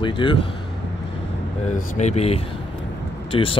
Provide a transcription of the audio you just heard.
We do is maybe do some.